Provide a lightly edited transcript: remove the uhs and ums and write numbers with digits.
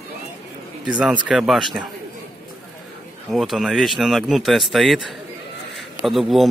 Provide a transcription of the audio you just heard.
Пизанская башня. Вот она, вечно нагнутая стоит под углом.